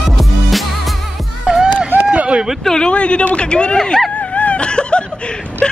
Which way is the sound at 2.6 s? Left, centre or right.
Centre.